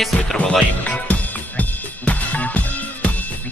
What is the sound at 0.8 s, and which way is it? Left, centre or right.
Music, left.